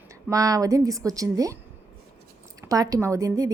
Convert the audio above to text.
మా వదిన తీసుకొచ్చింది, పార్టీ మా వదింది.